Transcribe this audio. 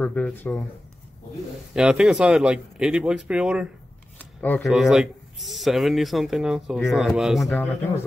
For a bit, so. Yeah, I think I saw it like $80 pre-order. Okay. So it's like 70 something now. So it's not bad. It went down. I think it was.